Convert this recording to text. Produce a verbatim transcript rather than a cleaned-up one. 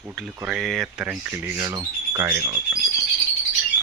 കൂട്ടിൽ കുറേ തരം കിളികളും കാര്യങ്ങളൊക്കെ ഉണ്ട്.